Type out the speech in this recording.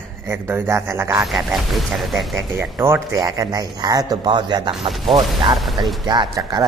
एक दो इधर से लगा के फिर पीछे से देखते हैं कि ये टूटती है कि नहीं है, तो बहुत ज़्यादा मजबूत यार, पता नहीं क्या चक्कर है।